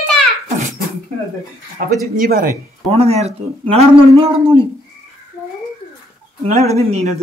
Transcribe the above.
അപ്പൊ നീ പറ, പോണ നേരത്ത് നിങ്ങളവിടെ നിന്നോളി, നിങ്ങളെവിടെ നിന്നീനത്?